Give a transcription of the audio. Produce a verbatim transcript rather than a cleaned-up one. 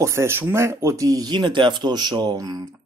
Υποθέσουμε ότι γίνεται αυτός ο,